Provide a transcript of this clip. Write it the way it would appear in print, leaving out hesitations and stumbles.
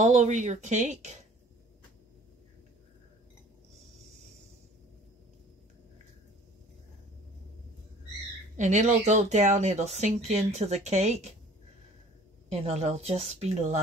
All over your cake. And it'll go down, it'll sink into the cake, and it'll just be lovely.